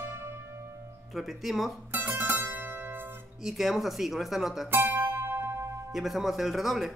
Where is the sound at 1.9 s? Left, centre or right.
Right.